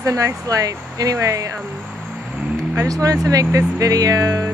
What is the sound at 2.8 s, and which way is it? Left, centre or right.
Speech, right.